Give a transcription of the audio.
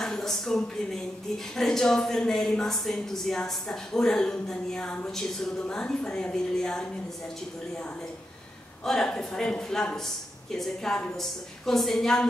Carlos, complimenti. Re Joffer ne è rimasto entusiasta. Ora allontaniamoci e solo domani farei avere le armi all'esercito reale. Ora che faremo, Flavius? Chiese Carlos, consegnando